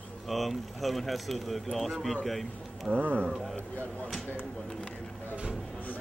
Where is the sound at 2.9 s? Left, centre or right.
Right.